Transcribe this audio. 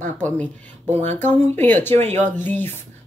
For me. But when I come home, you and your children, you leave.